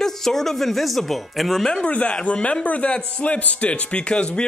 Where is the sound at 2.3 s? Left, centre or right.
Left.